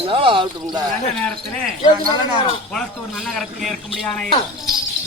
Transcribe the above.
நாள் ஆகட்டும்டா. நல்ல நேரத்திலே நல்ல நேரம். கொளத்தூர் நன்னகரத்திலே இருக்கும்படியான.